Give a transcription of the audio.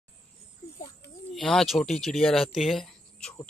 यहाँ छोटी चिड़िया रहती है, छोटी।